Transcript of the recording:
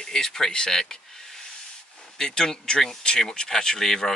It's pretty sick. It doesn't drink too much petrol either.